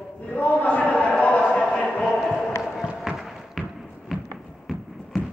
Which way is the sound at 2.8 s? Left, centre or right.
Centre.